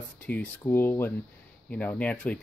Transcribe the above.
to school, and, you know, naturally